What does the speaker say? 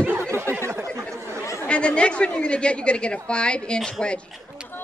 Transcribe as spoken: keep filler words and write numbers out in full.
And the next one you're gonna get, you're gonna get a five inch wedgie.